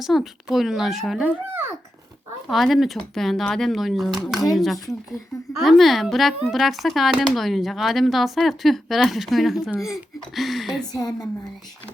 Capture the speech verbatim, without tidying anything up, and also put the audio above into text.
Sana tut boynundan şöyle. Adem de çok beğendi. Adem de oynayacak. oynayacak. Çünkü. Değil mi? Bırak, bıraksak Adem de oynayacak. Adem'i de alsaydık tüh beraber oynardınız. Ben sevmem öyle şey.